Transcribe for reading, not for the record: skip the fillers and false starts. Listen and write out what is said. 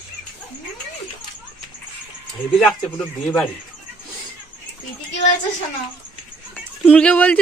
Heavy লাগছে, পুরো বিয়ে বাড়ি। প্রীতি কি বলছে শোনো। তুমি কে বলছো?